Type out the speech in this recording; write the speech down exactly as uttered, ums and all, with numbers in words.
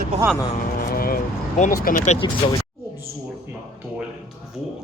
Непогано. Бонуска на п'ять ікс залетіла. Обзор на туалет.